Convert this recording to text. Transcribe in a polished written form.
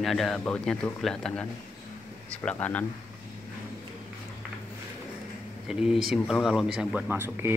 Ini ada bautnya tuh kelihatan kan sebelah kanan. Jadi simple kalau misalnya buat masukin.